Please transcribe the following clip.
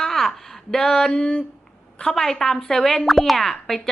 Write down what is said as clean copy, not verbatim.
เดิน เข้าไปตามเซเว่นเนี่ยไปเจ